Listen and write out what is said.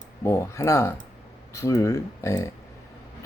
뭐 하나, 둘, 예.